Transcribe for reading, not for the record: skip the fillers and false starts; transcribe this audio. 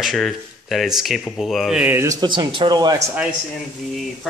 Pressure that it's capable of. Okay, just put some Turtle Wax ice in the